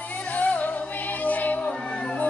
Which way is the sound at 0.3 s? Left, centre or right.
Left.